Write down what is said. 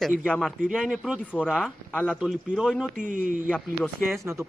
Η διαμαρτυρία είναι πρώτη φορά, αλλά το λυπηρό είναι ότι οι απληρωθιές, να το